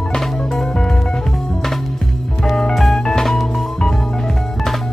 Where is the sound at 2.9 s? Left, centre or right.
Centre.